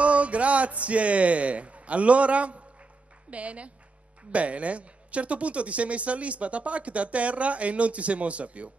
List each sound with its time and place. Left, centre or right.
0.0 s a woman's voice: right